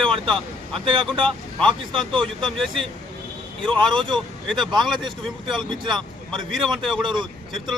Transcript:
వనిత. అంతేకాకుండా పాకిస్తాన్తో యుద్ధం చేసి ఆ రోజు అయితే బంగ్లాదేశ్కు విముక్తి కల్పించిన మరి వీరవంతగా కూడా చరిత్రలో.